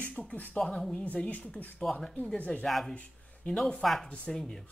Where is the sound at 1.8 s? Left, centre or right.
Centre.